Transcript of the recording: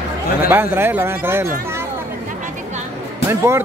Vayan a traerla, vayan a traerla. No importa.